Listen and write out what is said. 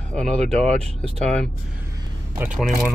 Another Dodge, this time a 21